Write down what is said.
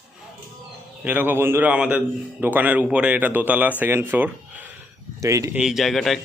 এরকম বন্ধুরা, আমাদের দোকানের উপরে এটা দোতলা, সেকেন্ড ফ্লোর। তো এই জায়গাটায়।